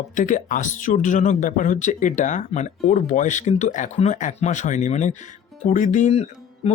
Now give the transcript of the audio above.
সবথেকে আশ্চর্যজনক ব্যাপার হচ্ছে এটা, মানে ওর বয়স কিন্তু এখনও 1 মাস হয়নি, মানে 20 দিন।